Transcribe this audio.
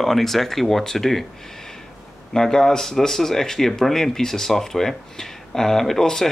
On exactly what to do. Now guys, this is actually a brilliant piece of software. It also